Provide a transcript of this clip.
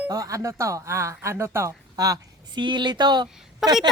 Oh, ano to? Ah, ano to? Ah, sili to. Pakita.